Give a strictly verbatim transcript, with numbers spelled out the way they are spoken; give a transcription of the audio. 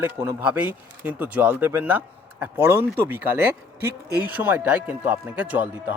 কোনোভাবেই কিন্তু জল দেবেন না। পড়ন্ত বিকালে ঠিক এই সময়টায় কিন্তু আপনাকে জল দিতে হবে।